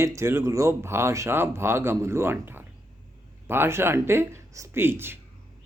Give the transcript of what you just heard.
తెలుగులో భాషా భాగములు అంటారు. భాష అంటే స్పీచ్.